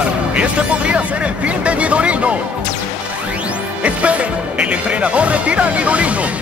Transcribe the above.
Este podría ser el fin de Nidorino. ¡Esperen! El entrenador retira a Nidorino.